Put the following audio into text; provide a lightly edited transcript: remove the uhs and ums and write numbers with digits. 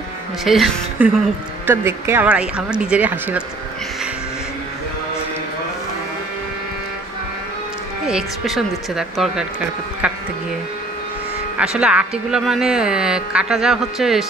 সেই মুখটা দেখে আবার আমার নিজেরই হাসি পাচ্ছে। এক্সপ্রেশন দিচ্ছে দেখ তরকারি কাটতে গিয়ে। আসলে আটিগুলো মানে কাটা যাওয়া হচ্ছে।